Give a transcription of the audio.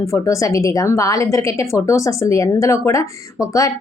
Photos అవి దిగాం. వాళ్ళిద్దరికైతే photos అసలు ఎందులో కూడా ఒక